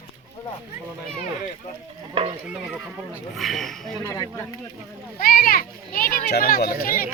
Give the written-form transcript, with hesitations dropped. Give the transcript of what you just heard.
Channel వాళ్ళ.